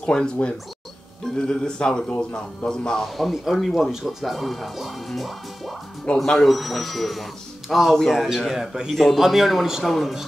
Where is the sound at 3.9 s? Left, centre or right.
Centre.